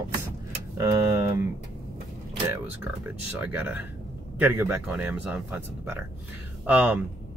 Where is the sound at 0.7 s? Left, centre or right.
Centre.